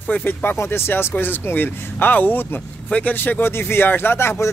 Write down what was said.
Foi feito para acontecer as coisas com ele. A última foi que ele chegou de viagem lá das bandas.